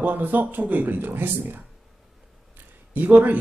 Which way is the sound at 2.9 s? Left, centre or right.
Right.